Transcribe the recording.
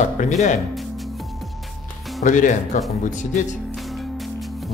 Так, примеряем. Проверяем, как он будет сидеть.